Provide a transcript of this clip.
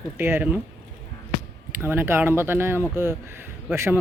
കുട്ടിയായിരുന്നു. അവനെ കാണുമ്പോൾ തന്നെ നമുക്ക് വിഷമം.